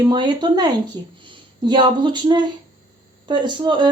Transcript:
Має тоненькі. Яблучне.